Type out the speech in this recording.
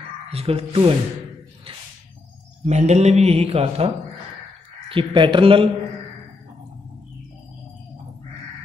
Equal 2n। Mendel ने भी यही कहा था कि पैटर्नल।